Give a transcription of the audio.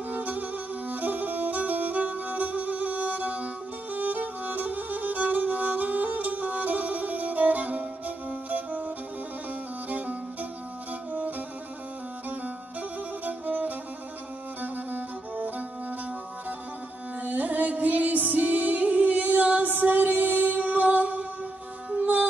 Εκκλησίας ερήμα.